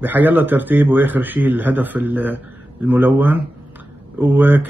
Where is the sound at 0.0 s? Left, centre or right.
Centre.